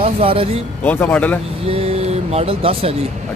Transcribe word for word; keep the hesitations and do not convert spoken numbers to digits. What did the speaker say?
हज़ार है जी। कौन सा मॉडल है? ये मॉडल दस है जी।